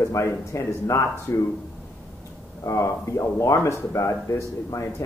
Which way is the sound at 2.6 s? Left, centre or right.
Left.